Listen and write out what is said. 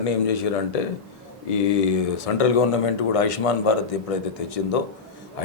ఏం చేశారంటే ఈ సెంట్రల్ గవర్నమెంట్ కూడా ఆయుష్మాన్ భారత్ ఎప్పుడైతే తెచ్చిందో.